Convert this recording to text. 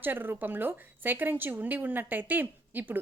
రూపంలో సేకరించి ఉండి ఉన్నట్టయితే ఇప్పుడు.